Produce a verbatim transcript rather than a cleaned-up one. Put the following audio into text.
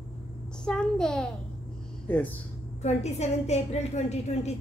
Sunday. Yes. Twenty seventh April twenty twenty.